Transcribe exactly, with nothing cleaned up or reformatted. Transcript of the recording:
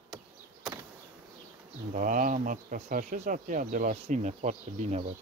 Da, matca s-a așezat ea de la sine foarte bine, văd.